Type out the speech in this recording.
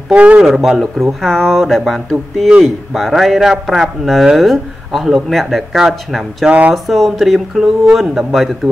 ពូលរបស់លោកគ្រូហោដែលបានទុកទាយបារៃរាប់ប្រាប់នៅអស់លោកអ្នកដែលកើតឆ្នាំចសូមត្រៀមខ្លួនដើម្បីទទួល។